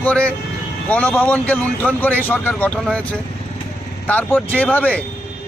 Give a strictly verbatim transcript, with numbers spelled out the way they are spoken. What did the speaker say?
করে গণভবনকে লুণ্ঠন করে এই সরকার গঠন হয়েছে। তারপর যেভাবে